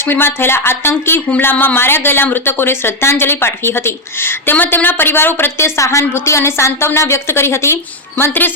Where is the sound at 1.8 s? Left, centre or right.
Left.